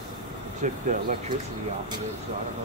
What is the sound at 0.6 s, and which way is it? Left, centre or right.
Speech, right.